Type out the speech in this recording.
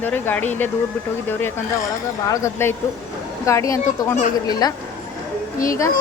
ಗಾಡಿ ಇಲ್ಲೇ ದೂರ ಬಿಟ್ಟು ಹೋಗಿದ್ದೇವ್ರಿ, ಯಾಕಂದ್ರೆ ಒಳಗೆ ಭಾಳ ಗದ್ದಲ ಇತ್ತು. ಗಾಡಿ ಅಂತೂ ತೊಗೊಂಡು ಹೋಗಿರಲಿಲ್ಲ. ಈಗ.